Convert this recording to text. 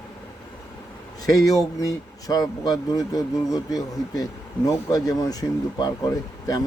সেই অগ্নি সর্বপ্রকার দুরিত দুর্গতি হইতে নৌকা যেমন সিন্ধু পার করে, তেমন।